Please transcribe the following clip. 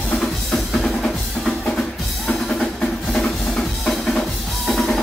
(no speech)